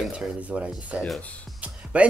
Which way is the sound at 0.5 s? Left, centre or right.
Right.